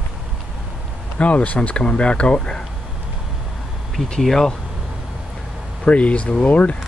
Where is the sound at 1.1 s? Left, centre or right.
Left.